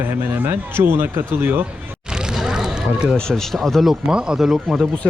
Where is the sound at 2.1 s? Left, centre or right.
Right.